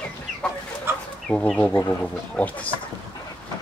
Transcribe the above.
Baba baba baba baba artist.